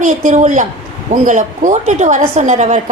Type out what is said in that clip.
திருவுள்ளம் உங்களை கூட்டிட்டு வர சொன்னார். அவர்.